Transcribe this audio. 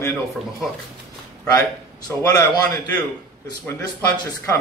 From a hook, right? So what I want to do is when this punch is coming,